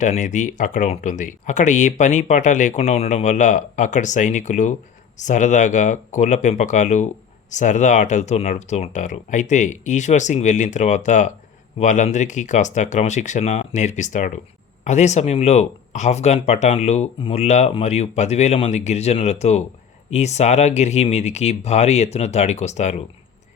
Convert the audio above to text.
అనేది అక్కడ ఉంటుంది. అక్కడ ఏ పని పాట లేకుండా ఉండడం వల్ల అక్కడ సైనికులు సరదాగా కోళ్ళ పెంపకాలు, సరదా ఆటలతో నడుపుతూ ఉంటారు. అయితే ఈశ్వర్ సింగ్ వెళ్ళిన తర్వాత వాళ్ళందరికీ కాస్త క్రమశిక్షణ నేర్పిస్తాడు. అదే సమయంలో ఆఫ్ఘాన్ పఠాన్లు, ముల్లా మరియు 10,000 మంది గిరిజనులతో ఈ సారాగిర్హి మీదికి భారీ ఎత్తున దాడికొస్తారు.